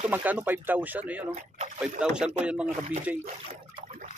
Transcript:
Ito magkano? 5,000. Ayun, oh. 5,000 po yan mga ka-BJ.